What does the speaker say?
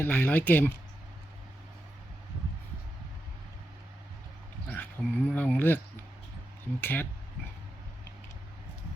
หลายร้อยเกม ผมลองเลือก Dreamcast.